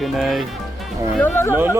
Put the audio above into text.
Nay. Lolo, Lolo.